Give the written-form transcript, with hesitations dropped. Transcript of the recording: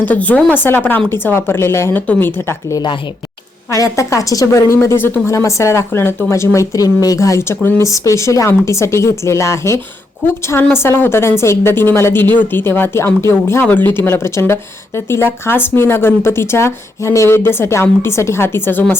नंतर जो मसाला आपण आमटीचा वापरलेला आहे ना, तो मी इथे टाकलेला आहे. आणि आता काचेच्या बरणीमध्ये जो तुम्हाला मसाला दाखवला ना, तो माझी मैत्रीण मेघा हिच्याकडून मी स्पेशली आमटीसाठी घेतलेला आहे. खूप छान मसाला होता त्यांचा. एकदा तिने मला दिली होती तेव्हा ती आमटी एवढी आवडली होती मला प्रचंड. तर तिला खास मी ना गणपतीच्या ह्या नैवेद्यासाठी, आमटीसाठी हा तिचा जो मसाला.